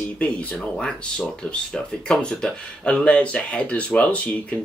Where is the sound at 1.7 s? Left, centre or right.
Centre.